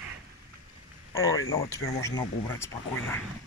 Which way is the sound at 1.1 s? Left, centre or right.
Centre.